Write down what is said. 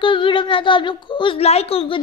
कोई वीडियो बना तो आप लोग उस लाइक।